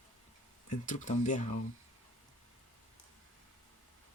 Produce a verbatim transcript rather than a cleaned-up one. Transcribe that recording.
Ten trup tam wjechał.